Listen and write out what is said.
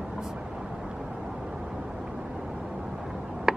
(no speech)